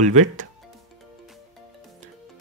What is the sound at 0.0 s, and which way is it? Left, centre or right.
Speech, right.